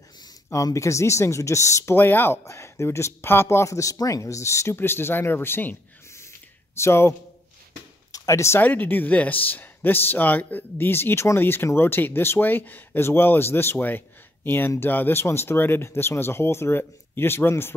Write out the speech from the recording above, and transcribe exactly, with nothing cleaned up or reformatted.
Um, because these things would just splay out. They would just pop off of the spring. It was the stupidest design I've ever seen. So I decided to do this. This, uh, these, each one of these can rotate this way as well as this way. And, uh, this one's threaded. This one has a hole through it. You just run the